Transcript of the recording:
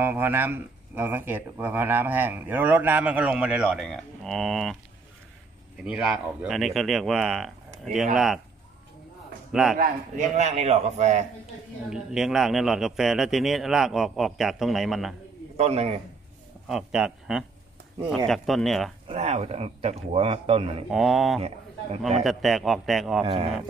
พอน้ำเราสังเกตพอน้ำแห้งเดี๋ยวรดน้ำมันก็ลงมาในหลอดเองอ่ะ อ๋อ ทีนี้รากออกเยอะ อันนี้เขาเรียกว่าเลี้ยงราก ราก เลี้ยงรากในหลอดกาแฟ เลี้ยงรากในหลอดกาแฟ แล้วทีนี้รากออกจากตรงไหนมันนะ ต้นมันไง ออกจากฮะ นี่ไง ออกจากต้นเนี่ยเหรอ รากจากหัวมาต้นมันนี่ อ๋อ เนี่ย มันจะแตกออกแตกออกใช่ไหม